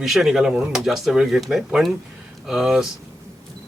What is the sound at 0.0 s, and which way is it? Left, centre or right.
Speech, centre.